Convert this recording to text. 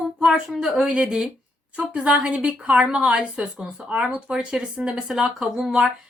Bu parfümde öyle değil. Çok güzel hani bir karma hali söz konusu. Armut var içerisinde, mesela kavun var.